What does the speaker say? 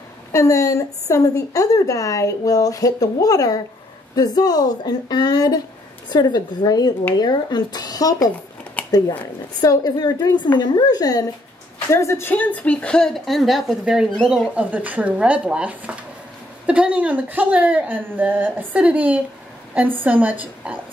And then some of the other dye will hit the water, dissolve, and add sort of a gray layer on top of the yarn. So if we were doing something immersion, there's a chance we could end up with very little of the true red left, depending on the color and the acidity and so much else.